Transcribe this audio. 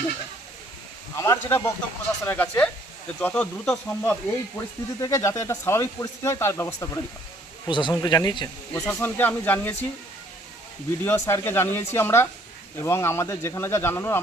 আমার যেটা বক্তব্য প্রশাসনের কাছে, যে যত দ্রুত সম্ভব এই পরিস্থিতি থেকে যাতে একটা স্বাভাবিক পরিস্থিতি হয় তার ব্যবস্থা করে দিতে হবে। প্রশাসনকে জানিয়েছেন? প্রশাসনকে আমি জানিয়েছি, বিডিও স্যারকে জানিয়েছি আমরা, এবং আমাদের যেখানে যা জানানোর।